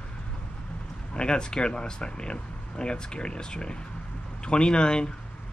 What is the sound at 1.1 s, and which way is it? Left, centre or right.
Speech, left.